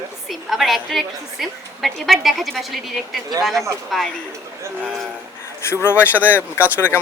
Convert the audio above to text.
Same, আবার actor actress same, but এবার দেখা যাবে আসলে ডিরেক্টর কি বানাতে পারে। শুভ্র ভাইয়ের সাথে কাজ করে কেমন?